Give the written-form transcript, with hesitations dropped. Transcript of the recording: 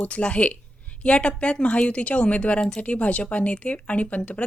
पोचला आहे. या टप्प्यात महायुतीच्या उमेदवारांसाठी भाजपा नेते आणि पंतप्रधान.